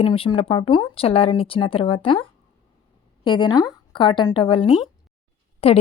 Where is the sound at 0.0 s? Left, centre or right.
Left.